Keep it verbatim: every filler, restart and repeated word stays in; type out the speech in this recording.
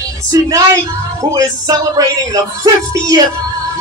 Tonight, who is celebrating the fiftieth.